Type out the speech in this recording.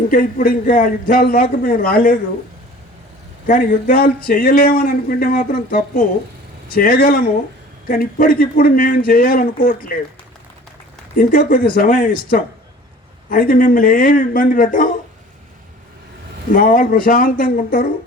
ఇంకా ఇప్పుడు ఇంకా యుద్ధాల దాకా మేము రాలేదు. కానీ యుద్ధాలు చేయలేమని అనుకుంటే మాత్రం తప్పు, చేయగలము. కానీ ఇప్పటికిప్పుడు మేము చేయాలనుకోవట్లేదు. ఇంకా కొద్ది సమయం ఇస్తాం. అయితే మిమ్మల్ని ఏమి ఇబ్బంది పెట్టాం, మా వాళ్ళు ప్రశాంతంగా ఉంటారు.